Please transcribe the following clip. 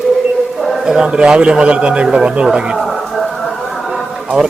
ഏതാണ്ട് രാവിലെ മുതൽ തന്നെ ഇവിടെ വന്നു തുടങ്ങിയിട്ടുണ്ട്. അവർ.